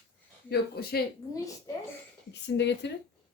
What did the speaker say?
Yok o şey Bunu işte. İkisini de getirin.